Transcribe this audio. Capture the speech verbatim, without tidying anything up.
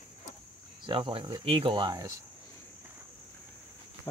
So like the eagle eyes.